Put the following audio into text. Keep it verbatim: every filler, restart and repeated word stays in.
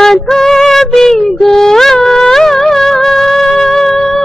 মাধবী গো।